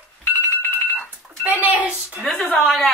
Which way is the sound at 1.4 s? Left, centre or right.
Right.